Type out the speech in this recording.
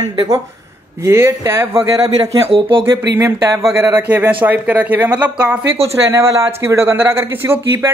देखो ये टैब वगैरह भी रखे हैं, ओप्पो के प्रीमियम टैब वगैरह रखे हुए हैं, स्वाइप के रखे हुए हैं, मतलब काफी कुछ रहने वाला आज की वीडियो के अंदर। अगर किसी को कीपैड